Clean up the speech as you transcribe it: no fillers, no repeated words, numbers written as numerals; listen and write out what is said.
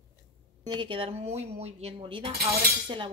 Tiene que quedar muy, muy bien molida. Ahora sí se la